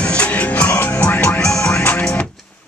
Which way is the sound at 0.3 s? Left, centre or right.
Left.